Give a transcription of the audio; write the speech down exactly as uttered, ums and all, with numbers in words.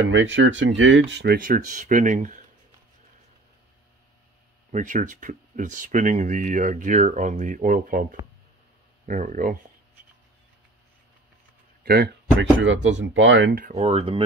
And make sure it's engaged, make sure it's spinning. Make sure it's, it's spinning the uh, gear on the oil pump. There we go. Okay, make sure that doesn't bind or the